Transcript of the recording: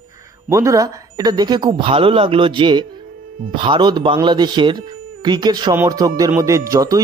বন্ধুরা, এটা দেখে খুব ভালো লাগলো যে ভারত বাংলাদেশের ক্রিকেট সমর্থকদের মধ্যে যতই